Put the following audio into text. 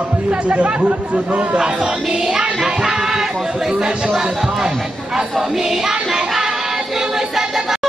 Appeal to the group to know that As for me and my house, we will serve the consideration the time. As for me and my house, we will serve the God.